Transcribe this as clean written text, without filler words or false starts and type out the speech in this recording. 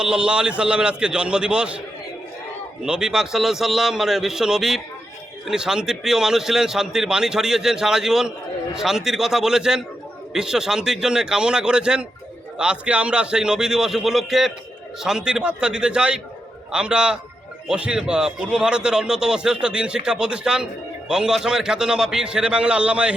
সাল্লাল্লাহু আলাইহি সাল্লামের আজকে জন্মদিবস। নবী পাক সাল্লাল্লাহু সাল্লাম মানে বিশ্ব নবী, তিনি শান্তিপ্রিয় মানুষ ছিলেন, শান্তির বাণী ছড়িয়েছেন, সারা জীবন শান্তির কথা বলেছেন, বিশ্ব শান্তির জন্য কামনা করেছেন। আজকে আমরা সেই নবী দিবস উপলক্ষে শান্তির বার্তা দিতে চাই। আমরা পূর্ব ভারতের অন্যতম শ্রেষ্ঠ দিন শিক্ষা প্রতিষ্ঠান বঙ্গ আসামের খ্যাতনামা পীর শেরে বাংলা আল্লামা।